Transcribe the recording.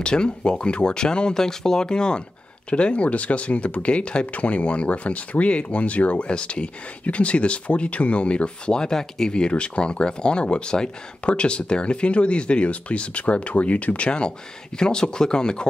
Tim, welcome to our channel and thanks for logging on. Today we're discussing the Breguet Type 21 reference 3810ST. You can see this 42mm flyback aviator's chronograph on our website. Purchase it there, and if you enjoy these videos, please subscribe to our YouTube channel. You can also click on the card.